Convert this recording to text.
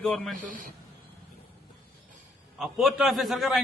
Government. ఆ port officer గారు ఆయన.